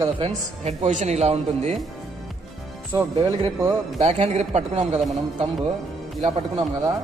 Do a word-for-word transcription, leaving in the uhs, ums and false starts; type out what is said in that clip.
కదా friends, head position ఇలా ఉంటుంది. So bevel grip, back hand grip పట్టుకున్నాం కదా మనం, తంబు ఇలా పట్టుకున్నాం కదా.